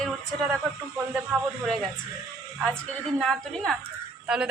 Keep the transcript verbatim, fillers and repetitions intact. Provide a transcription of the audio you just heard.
উচ্ছেটা দেখো একটু হলদে ভাবও ধরে গেছে। আজকে যদি না তুলি না তাহলে।